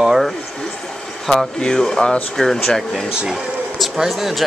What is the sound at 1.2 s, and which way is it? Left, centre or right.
Speech, centre.